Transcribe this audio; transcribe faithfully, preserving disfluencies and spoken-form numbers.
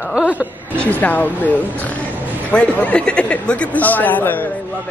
She's now moved. Wait, but look at the, look at the oh, shadow. I love it, I love it.